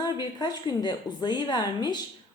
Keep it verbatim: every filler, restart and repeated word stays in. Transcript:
Birkaç günde uzayıvermiş.